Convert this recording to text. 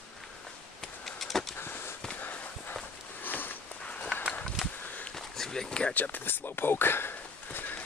See if I can catch up to the slowpoke.